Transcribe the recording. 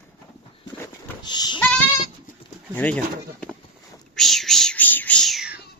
Nereye gel?